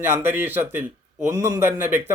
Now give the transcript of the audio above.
അന്തരീക്ഷത്തിൽ ഒന്നും തന്നെ.